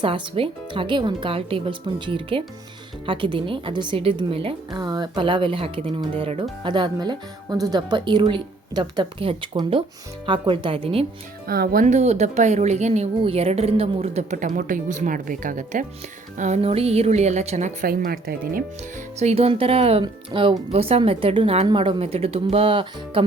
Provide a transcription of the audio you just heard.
ಸಾಸಿವೆ ಹಾಗೆ ಒಂದು 1/4 ಟೇಬಲ್ ಸ್ಪೂನ್ ಜೀರಿಗೆ ಹಾಕಿದ್ದೀನಿ. ಅದು ಸಿಡಿದ ಮೇಲೆ ಪಲಾವ್ ಎಲೆ ಹಾಕಿದ್ದೀನಿ ಒಂದೆರಡು. ಅದಾದಮೇಲೆ ಒಂದು ದಪ್ಪ ಈರುಳ್ಳಿ ದಪ್ಪ ದಪ್ಪಗೆ ಹಚ್ಕೊಂಡು ಹಾಕ್ಕೊಳ್ತಾ ಇದ್ದೀನಿ. ಒಂದು ದಪ್ಪ ಈರುಳ್ಳಿಗೆ ನೀವು 2ರಿಂದ 3 ದಪ್ಪ ಟೊಮೊಟೊ ಯೂಸ್ ಮಾಡಬೇಕಾಗತ್ತೆ. ನೋಡಿ, ಈರುಳ್ಳಿ ಎಲ್ಲ ಚೆನ್ನಾಗಿ ಫ್ರೈ ಮಾಡ್ತಾಯಿದ್ದೀನಿ. ಸೊ ಇದೊಂಥರ ಹೊಸ ಮೆಥಡು, ನಾನು ಮಾಡೋ ಮೆಥಡು ತುಂಬ.